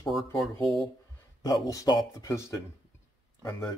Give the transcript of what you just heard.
Spark plug hole, that will stop the piston and the